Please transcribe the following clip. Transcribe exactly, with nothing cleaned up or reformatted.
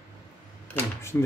Tamam, şimdi.